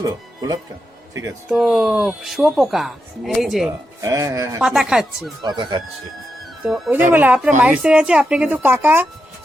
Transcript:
গোলাপটা ঠিক আছে। তো শুয়োপোকা, এই যে হ্যাঁ হ্যাঁ হ্যাঁ পাতা খাচ্ছে। পাতা খাচ্ছে। তো ওই যে বলে আপনার মাইটসের আছে, আপনি কিন্তু কাকা।